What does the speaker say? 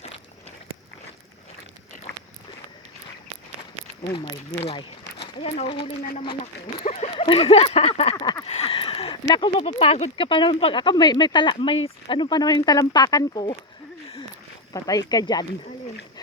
Oh my gulay. Ayan, nahuhuli na naman ako. Naku, mapapagod ka pa naman pag ako may ano pa naman yung talampakan ko. Patay ka dyan. Alin?